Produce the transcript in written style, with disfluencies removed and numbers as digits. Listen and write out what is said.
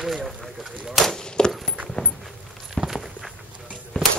Way up.